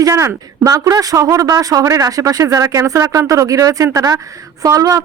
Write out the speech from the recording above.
জানান, বাঁকুড়া শহর বা শহরের আশেপাশে যারা ক্যান্সার আক্রান্ত রোগী রয়েছেন তারা ফলো আপ।